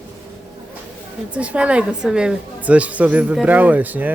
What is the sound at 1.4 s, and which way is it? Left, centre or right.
A woman's voice, centre.